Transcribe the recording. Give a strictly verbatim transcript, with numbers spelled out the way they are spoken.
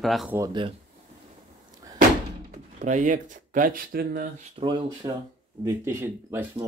Проходы. Проект качественно строился в две тысячи восьмом.